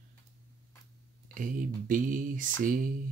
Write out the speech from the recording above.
A, B, C.